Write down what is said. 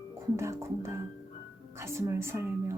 콩닥콩닥 가슴을 설레며.